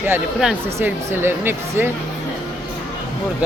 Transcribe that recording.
Yani prenses elbiselerin hepsi burada.